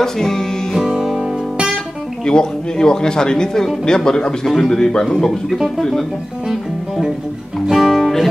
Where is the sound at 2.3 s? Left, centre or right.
Centre.